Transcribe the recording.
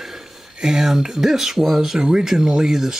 And this was originally the